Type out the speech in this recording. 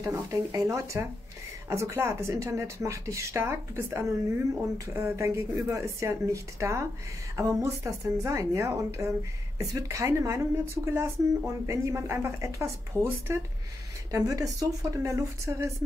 Dann auch denke, ey Leute, also klar, das Internet macht dich stark, du bist anonym und dein Gegenüber ist ja nicht da, aber muss das denn sein, ja? Und es wird keine Meinung mehr zugelassen und wenn jemand einfach etwas postet, dann wird es sofort in der Luft zerrissen.